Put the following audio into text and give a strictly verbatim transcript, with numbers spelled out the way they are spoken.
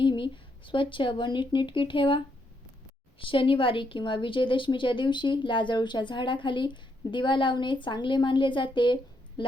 नेहमी स्वच्छ व नीटनेटकी ठेवा. शनिवारी किंवा विजयदशमीच्या दिवशी लाजाळूच्या झाडाखाली दिवा लावणे चांगले मानले जाते.